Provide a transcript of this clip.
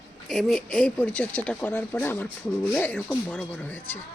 আমি এই পরিচর্যাটা করার পরে আমার ফুলগুলো এরকম বড় বড় হয়েছে।